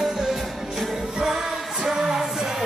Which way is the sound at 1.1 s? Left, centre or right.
Centre.